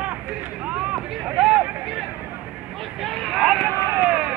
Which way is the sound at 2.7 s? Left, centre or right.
Centre.